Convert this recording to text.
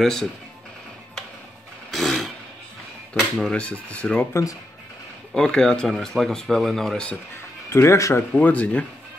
Reset. Tas nav resets, tas ir opens. Ok, atvainojos, laikam spēlē nav reset. Tur iekšā ir podziņa.